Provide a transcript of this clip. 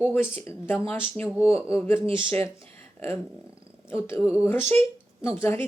Якогось домашнього, вірніше, от, грошей, ну, взагалі.